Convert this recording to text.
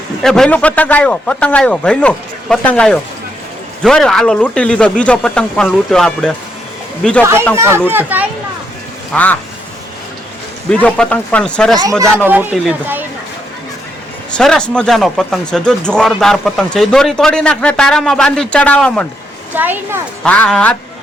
એ ભૈલું, પતંગ આવ્યો, પતંગ આવ્યો, ભૈલું પતંગ આવ્યો. જો રે, હાલો લૂંટી લીધો. બીજો પતંગ પણ લૂંટ્યો આપણે, બીજો પતંગ પણ લૂંટ્યો. હા, બીજો પતંગ પણ સરસ મજાનો લૂંટી લીધો. સરસ મજાનો પતંગ છે, જો જોરદાર પતંગ છે. એ દોરી તોડી નાખ ને તારામાં બાંધી ચડાવવા માંડ. હા.